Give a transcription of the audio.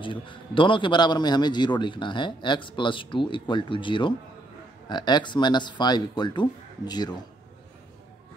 0। दोनों के बराबर में हमें 0 लिखना है। X plus 2 equal to 0, x minus 5 equal to 0।